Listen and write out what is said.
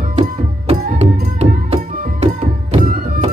(no speech)